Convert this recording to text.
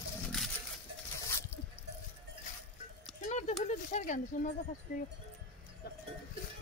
Şunlar döküldü düşer kendisi. Onlarda fasulye yok.